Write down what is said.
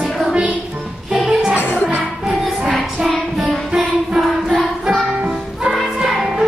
Tickle beak, kick a tackle back with a scratch and pick and form the clock.